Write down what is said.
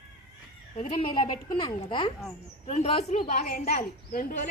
వదినమ్మ ఇలా పెట్టుకున్నాం కదా, 2 రోజులు బాగా ఎండాలి. 2 రోజులు.